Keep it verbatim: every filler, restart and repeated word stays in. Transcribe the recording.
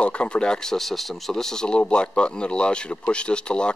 Called Comfort Access System. So this is a little black button that allows you to push this to lock.